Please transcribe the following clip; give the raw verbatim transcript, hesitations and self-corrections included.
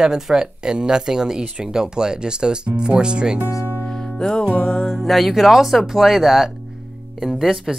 Seventh fret and nothing on the E string. Don't play it. Just those four strings. The one. Now you could also play that in this position.